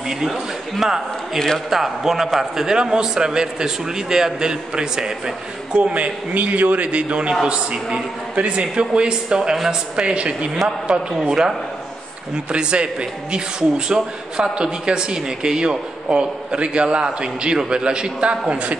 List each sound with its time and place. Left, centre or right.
0.3 s a man's voice: centre
2.6 s a man's voice: centre
5.9 s a man's voice: right
8.4 s a man's voice: right
10.9 s a man's voice: centre; by 18.8 s right